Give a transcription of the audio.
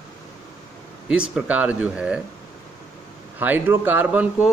इस प्रकार जो है हाइड्रोकार्बन को